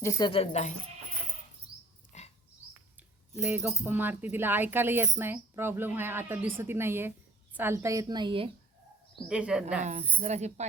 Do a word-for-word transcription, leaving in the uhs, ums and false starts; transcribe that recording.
दिसतच नाही. लय गप्पा मारते, तिला ऐकायला येत नाही, प्रॉब्लेम आहे. आता दिसतही नाहीये, चालता येत नाहीये. दिसत नाही. हा, जराशे पाय.